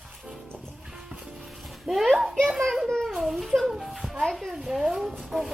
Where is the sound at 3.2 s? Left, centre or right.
Centre.